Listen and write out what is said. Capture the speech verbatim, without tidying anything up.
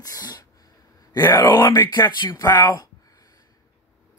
Yeah, don't let me catch you, pal.